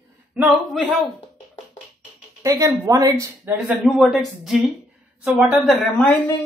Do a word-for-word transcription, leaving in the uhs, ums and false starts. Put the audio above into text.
Now we have taken one edge, that is a new vertex G. So what are the remaining